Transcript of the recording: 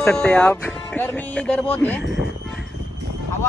सकते हैं आप। गर्मी इधर बहुत है. हवा.